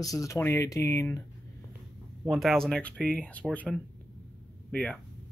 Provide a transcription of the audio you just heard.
This is a 2018 1000 XP Sportsman. But yeah.